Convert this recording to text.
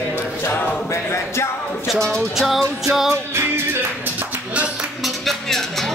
Ciao, ciao, ciao.